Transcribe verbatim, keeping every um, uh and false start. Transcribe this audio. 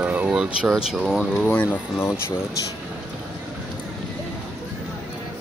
Old church, old ruin of an old church.